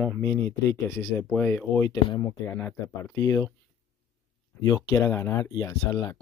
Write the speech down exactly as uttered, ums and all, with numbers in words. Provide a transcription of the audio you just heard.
Mini Tri, que si se puede. Hoy tenemos que ganar este partido. Dios quiera ganar y alzar la